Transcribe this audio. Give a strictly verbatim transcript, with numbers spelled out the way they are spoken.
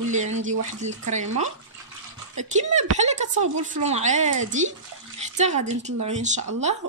اللي عندي واحد الكريمة كيما بحال كتصاوبوا ال flan عادي، حتى غادي نطلعو ان شاء الله.